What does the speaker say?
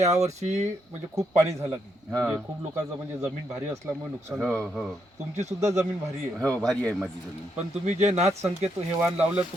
यावर्षी म्हणजे खूप पाणी झालं की म्हणजे खूप लोकांचं म्हणजे जमीन भारी असल्यामुळे नुकसान झालं. हो हो. तुमची सुद्धा जमीन भारी आहे. हो, भारी आहे माझी जमीन. पण तुम्ही जे नाथ संकेत हे वाण लावलं.